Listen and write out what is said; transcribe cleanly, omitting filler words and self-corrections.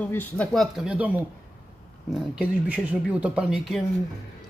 Jest nakładka, wiadomo. Kiedyś by się zrobiło to palnikiem.